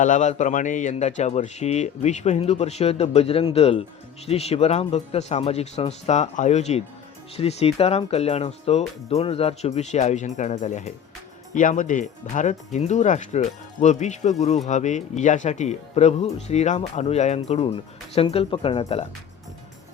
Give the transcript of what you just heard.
सालाबादप्रमाणे यंदाच्या वर्षी विश्व हिंदू परिषद, बजरंग दल, श्री शिवराम भक्त सामाजिक संस्था आयोजित श्री सीताराम कल्याणोत्सव 2024चे आयोजन करण्यात आले आहे. यामध्ये भारत हिंदू राष्ट्र व विश्वगुरू व्हावे यासाठी प्रभू श्रीराम अनुयायांकडून संकल्प करण्यात आला.